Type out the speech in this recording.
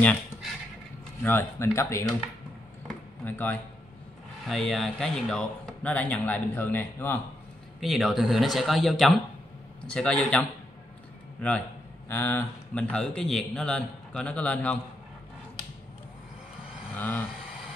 Nha. Rồi mình cấp điện luôn. Mình coi thì cái nhiệt độ nó đã nhận lại bình thường nè, đúng không? Cái nhiệt độ thường thường nó sẽ có dấu chấm, sẽ có dấu chấm. Rồi mình thử cái nhiệt nó lên coi nó có lên không.